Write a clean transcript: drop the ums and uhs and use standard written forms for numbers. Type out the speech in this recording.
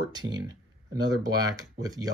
14, another black with yellow.